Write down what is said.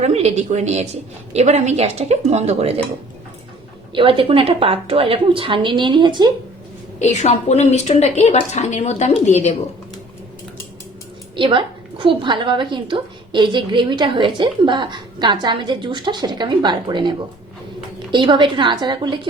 আমি রেডি করে নিয়েছি। এবার আমি গ্যাসটাকে বন্ধ করে দেব। এবার দেখুন একটা পাত্র এরকম ছাঁকনি নিয়ে নিয়েছি। এই সম্পূর্ণ মিশ্রণটাকে এবার ছাঁকনির মধ্যে আমি দিয়ে দেব। এবার খুব ভালোভাবে কিন্তু এই যে গ্রেভিটা হয়েছে বা কাঁচা আমের যে জুসটা সেটাকে আমি বার করে নেব। এইভাবে একটু নাড়াচাড়া করলে কি